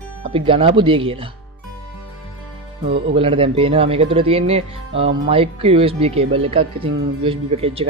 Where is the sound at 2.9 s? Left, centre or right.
Centre.